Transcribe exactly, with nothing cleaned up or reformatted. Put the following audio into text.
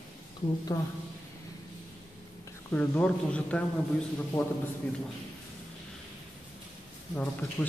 Тут якийсь коридор, тут вже темно, я боюся заходити без світла. Зараз прикличу.